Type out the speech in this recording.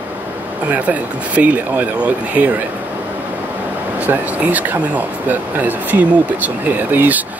I mean, I don't think I can feel it either, or I can hear it. So that is coming off, but there's a few more bits on here. These